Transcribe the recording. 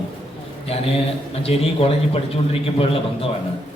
ഞാൻ മഞ്ചേരി കോളേജിൽ പഠിച്ചുകൊണ്ടിരിക്കുമ്പോഴുള്ള ബന്ധമാണ്.